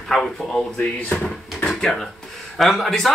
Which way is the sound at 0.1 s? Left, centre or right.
Centre.